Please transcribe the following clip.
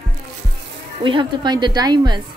We have to find the diamonds.